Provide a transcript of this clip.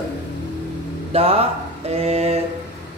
Da.